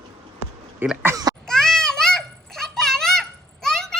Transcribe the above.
એટલે.